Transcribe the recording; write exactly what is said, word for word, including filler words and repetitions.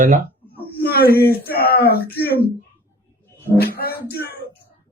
না।